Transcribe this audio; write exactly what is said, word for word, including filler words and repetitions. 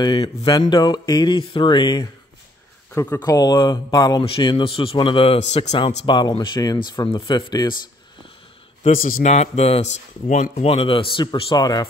A Vendo eighty-three Coca-Cola bottle machine. This was one of the six ounce bottle machines from the fifties. This is not the one, one of the super sought after.